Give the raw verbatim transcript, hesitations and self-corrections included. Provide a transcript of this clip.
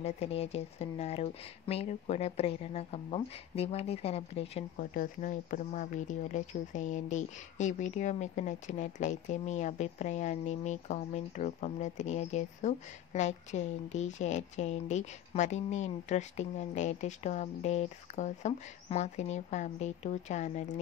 తెలియజేస్తున్నారు. మీరు కూడా ప్రేరణ కంబం దివాళీ సెలబ్రేషన్ ఫొటోస్ను ఇప్పుడు మా వీడియోలో చూసేయండి. ఈ వీడియో మీకు నచ్చినట్లయితే మీ అభిప్రాయాన్ని మీ కామెంట్ రూపంలో తెలియజేస్తూ లైక్ చేయండి, షేర్ చేయండి. మరిన్ని interesting and latest updates కోసం మా సినీ ఫ్యామిలీ టూ ఛానల్ని.